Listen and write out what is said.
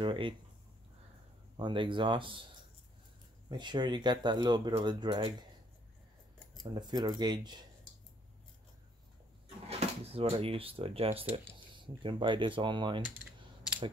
08 on the exhaust. Make sure you got that little bit of a drag on the feeler gauge. This is what I use to adjust it. You can buy this online. It's like